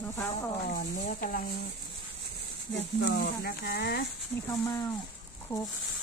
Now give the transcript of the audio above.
มะพร้าวอ่อน เนื้อกำลัง แบบ กรอบนะคะ นี่ข้าวเม่าคลุก